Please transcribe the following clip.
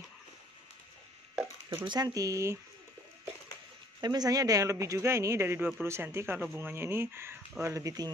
20 cm. Tapi misalnya ada yang lebih juga ini dari 20 cm kalau bunganya ini lebih tinggi.